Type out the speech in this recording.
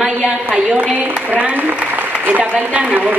Maia, Jaione, Fran eta baita Nagore.